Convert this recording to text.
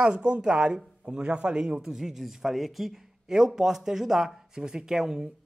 Caso contrário, como eu já falei em outros vídeos e falei aqui, eu posso te ajudar. Se você quer um